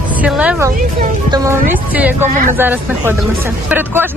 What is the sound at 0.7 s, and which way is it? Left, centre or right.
Speech, right.